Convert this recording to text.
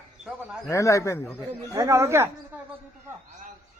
నేను అయిపోయింది, ఓకే. ఏం కాదు, ఓకే.